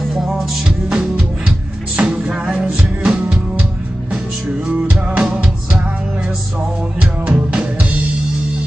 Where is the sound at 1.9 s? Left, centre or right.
Centre.